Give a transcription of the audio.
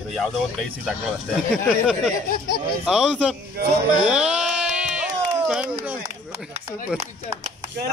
ಯಾವುದೋ ಒಂದು ಕೈ ಸಿಗ್ ಹಾಕೊಳ್ಳೋದು ಅಷ್ಟೇ. ಹೌದು ಸರ್, ಸೂಪರ್.